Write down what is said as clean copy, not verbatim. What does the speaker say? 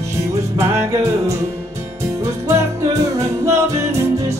She was my girl. There was laughter and loving in this.